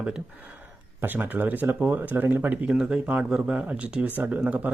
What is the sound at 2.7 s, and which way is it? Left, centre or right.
Speech, centre.